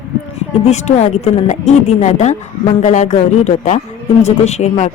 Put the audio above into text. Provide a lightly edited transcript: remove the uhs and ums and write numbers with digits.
ಇದಿಷ್ಟು ಆಗಿತ್ತು ನನ್ನ ಈ ದಿನದ ಮಂಗಳಗೌರಿ ವ್ರತ. ನಿಮ್ಮ ಜೊತೆ ಶೇರ್.